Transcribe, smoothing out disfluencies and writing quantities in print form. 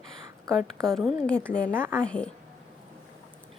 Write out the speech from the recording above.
Cut करून घेतलेला आहे.